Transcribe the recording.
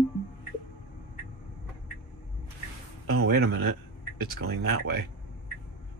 Oh, wait a minute. It's going that way.